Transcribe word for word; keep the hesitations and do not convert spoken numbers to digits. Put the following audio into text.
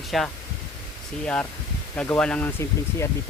Siya, C R. Gagawa lang ng simpleng C R dito.